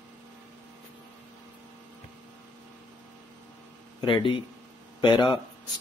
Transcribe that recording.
Ready. Para.